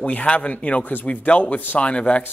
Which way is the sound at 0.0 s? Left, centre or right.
Left.